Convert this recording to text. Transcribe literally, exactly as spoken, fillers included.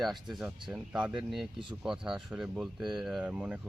আসতে চাচ্ছেন, তাদের নিয়ে কিছু কথা আসলে বলতে মনে।